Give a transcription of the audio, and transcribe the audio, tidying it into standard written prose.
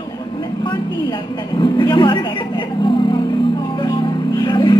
Konti lang talaga. Hindi ako affected.